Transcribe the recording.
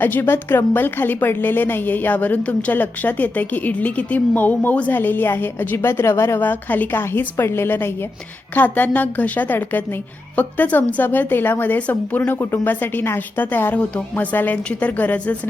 अजिबात क्रंबल खाली पडलेले नाही आहे. यावरून तुमच्या लक्षात येतं की इडली किती मऊ मऊ झालेली आहे. अजिबात रवा रवा खाली काहीच पडलेलं नाही आहे. खाताना घशात अडकत नाही. फक्त चमचाभर तेलामध्ये संपूर्ण कुटुंबासाठी नाश्ता तयार होतो. मसाल्यांची तर गरजच नाही.